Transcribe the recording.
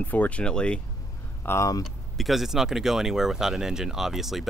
Unfortunately, because it's not going to go anywhere without an engine, obviously.